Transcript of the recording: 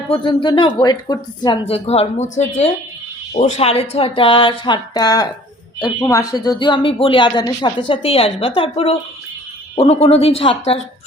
পর্যন্ত না ওয়েট করতেছিলাম যে ঘর মুছে যে ও 6:30 7টা এরকম আসে। যদিও আমি বলি আজানের সাথে সাথেই আসবা, তারপরও কোনো কোনো দিন 7টা।